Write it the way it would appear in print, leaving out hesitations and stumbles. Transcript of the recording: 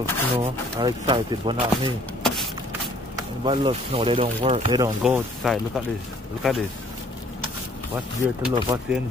Snow are excited, but not me. Anybody love snow, they don't work, they don't go outside. Look at this, look at this. What's there to love? What's the